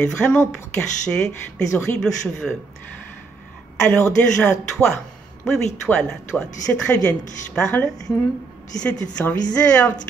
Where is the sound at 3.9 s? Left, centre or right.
Centre.